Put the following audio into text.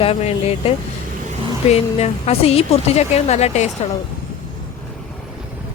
വേണ്ടിയിട്ട്. പിന്നെ പക്ഷേ ഈ പുർത്തി ചക്കയാണ് നല്ല ടേസ്റ്റ് ഉള്ളത്.